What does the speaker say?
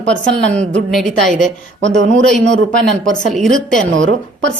Parcel ನನ್ನ ದುಡ್ಡು ನಡೀತಾ ಇದೆ, ಒಂದು 100-200 ರೂಪಾಯಿ ನನ್ನ ಪರ್ಸಲ್ ಇರುತ್ತೆ ಅನ್ನೋರು.